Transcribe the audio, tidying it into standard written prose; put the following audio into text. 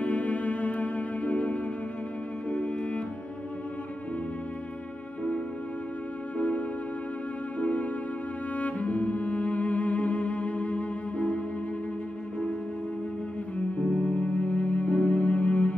(no speech)